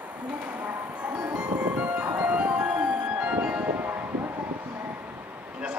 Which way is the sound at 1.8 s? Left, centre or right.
Right.